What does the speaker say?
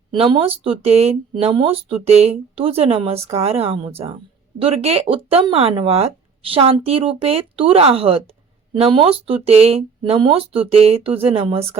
नमोस्तुते नमोस्तुते तुझ नमस्कार आमुचा. दुर्गे उत्तम मानवात शांतिरूपे तू राहत, नमोस्तुते नमोस्तुते तुझ नमस्कार.